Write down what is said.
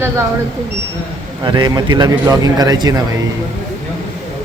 अरे, मग तिला बी ब्लॉगिंग करायची ना भाई.